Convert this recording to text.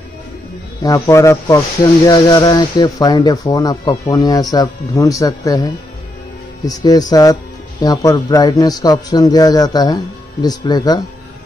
यहाँ पर आपको ऑप्शन दिया जा रहा है कि find a phone, आपका फ़ोन यहाँ से आप ढूंढ सकते हैं। इसके साथ यहाँ पर ब्राइटनेस का ऑप्शन दिया जाता है डिस्प्ले का।